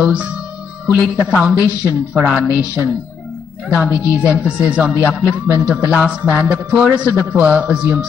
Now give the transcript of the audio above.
Those who laid the foundation for our nation. Gandhiji's emphasis on the upliftment of the last man, the poorest of the poor, assumes